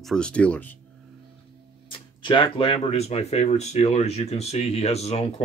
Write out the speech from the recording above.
For the Steelers? Jack Lambert is my favorite Steeler. As you can see, he has his own corner.